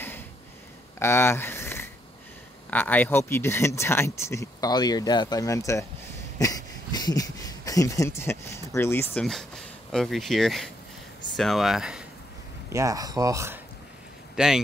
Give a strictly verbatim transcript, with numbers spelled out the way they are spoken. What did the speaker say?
Uh, I, I hope you didn't die to fall to your death. I meant to, I meant to release them over here. So, uh, yeah, well, dang.